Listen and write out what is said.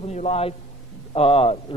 In your life.